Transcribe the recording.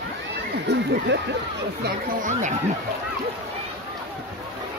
ស្ដាប់ខំអញណា។